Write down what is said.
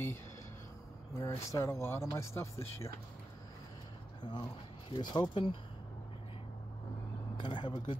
Where I start a lot of my stuff this year. So here's hoping. Gonna have a good